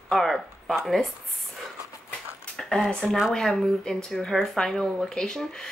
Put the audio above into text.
Are botanists. So now we have moved into her final location.